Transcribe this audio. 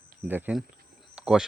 দেখেন।